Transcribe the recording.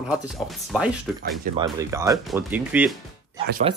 Hatte ich auch zwei Stück eigentlich in meinem Regal und irgendwie, ja, ich weiß